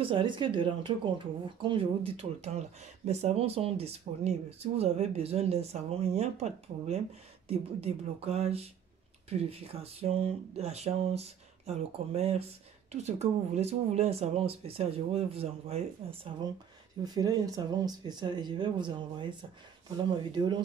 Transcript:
Ça risque de rentrer contre vous, comme je vous dis tout le temps là. Mes savons sont disponibles. Si vous avez besoin d'un savon, il n'y a pas de problème. Déblocage, purification, la chance, le commerce, tout ce que vous voulez. Si vous voulez un savon spécial, je vais vous envoyer un savon. Je vous ferai un savon spécial et je vais vous envoyer ça. Voilà ma vidéo.